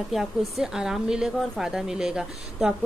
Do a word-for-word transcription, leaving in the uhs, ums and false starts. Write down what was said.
कि आपको इससे आराम मिलेगा और फ़ायदा मिलेगा। तो आपको।